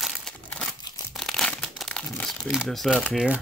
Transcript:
Speed this up here.